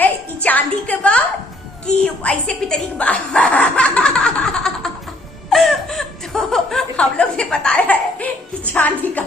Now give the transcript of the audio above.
ई चांदी के बा कि ऐसे पितरी के बा? तो हम लोग ने बताया है कि चांदी का।